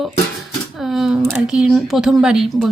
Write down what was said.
আর কি প্রথমবারই।